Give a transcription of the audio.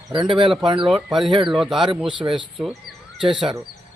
2017లో దారి మూసివేస్తూ చేశారు.